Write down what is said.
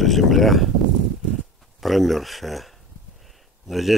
Земля промерзшая. Но здесь